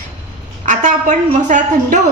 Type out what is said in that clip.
आता आपण मसाला थंड.